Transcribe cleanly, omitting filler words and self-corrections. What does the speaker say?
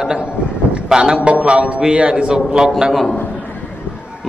បាទហ្នឹងបុកខ្លោងទ្វារហើយ ឬសូផ្លុកហ្នឹង។